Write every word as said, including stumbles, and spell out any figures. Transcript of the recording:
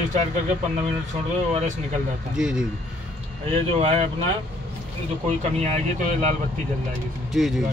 Start करके पंद्रह minute छोड़ दो, O R S निकल जाता है। जी जी। ये जो है अपना, जो कोई कमी आएगी तो ये लाल बत्ती जल जाएगी इसमें। जी जी।